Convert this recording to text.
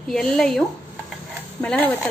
எள்ளையும் மிளகா வத்தல்.